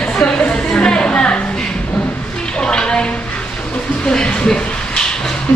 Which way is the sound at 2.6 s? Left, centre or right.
Left.